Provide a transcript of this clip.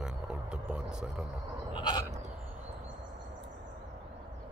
Or the buds, I don't know.